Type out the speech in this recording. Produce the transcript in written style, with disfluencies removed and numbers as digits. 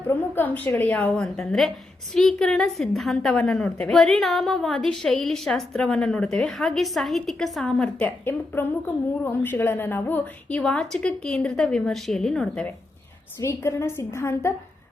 ಪ್ರಮುಖ ಅಂಶಗಳು ಯಾವುವು ಅಂತಂದ್ರೆ, ಸ್ವೀಕರಣ ಸಿದ್ಧಾಂತವನ್ನು ನೋಡ್ತೇವೆ, ಪರಿಣಾಮವಾದಿ ಶೈಲಿಶಾಸ್ತ್ರವನ್ನು ನೋಡ್ತೇವೆ, ಹಾಗೆ ಸಾಹಿತ್ಯಿಕ ಸಾಮರ್ಥ್ಯ ಎಂಬ ಪ್ರಮುಖ ಮೂರು ಅಂಶಗಳನ್ನು ನಾವು ಈ ವಾಚಕ ಕೇಂದ್ರಿತ ವಿಮರ್ಶೆಯಲ್ಲಿ ನೋಡ್ತೇವೆ. ಸ್ವೀಕರಣ ಸಿದ್ಧಾಂತ.